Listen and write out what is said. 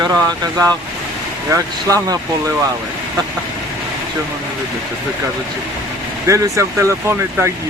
Серега казав, як шланга поливали. Чому не видно, чесно кажучи. Дивлюся в телефон і так.